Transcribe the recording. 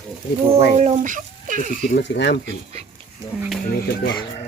นี่ปลูกไว้ ลมพัด มันสิกินมันสิงามขึ้น อันนี้จะพวก